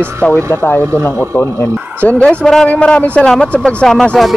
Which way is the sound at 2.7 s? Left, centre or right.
Left.